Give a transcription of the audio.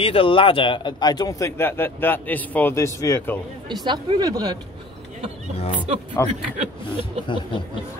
Need a ladder. I don't think that is for this vehicle. Ich sag Bügelbrett. No.